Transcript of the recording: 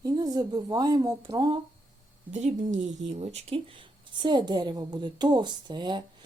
І не забуваємо про дрібні гілочки. Це дерево буде товсте.